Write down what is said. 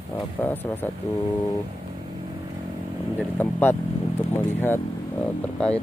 Salah satu menjadi tempat untuk melihat terkait.